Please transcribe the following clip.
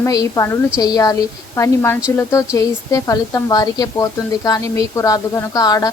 ఈ పనులు చెయ్యాలి. పని మనుషులతో చేయిస్తే ఫలితం వారికే పోతుంది కాని మీకు రాదు. కనుక.